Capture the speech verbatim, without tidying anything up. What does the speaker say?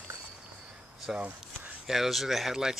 So, yeah, those are the headlights.